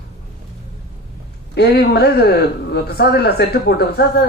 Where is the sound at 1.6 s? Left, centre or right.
Left.